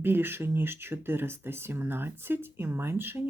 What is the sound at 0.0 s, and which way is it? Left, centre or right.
Speech, right.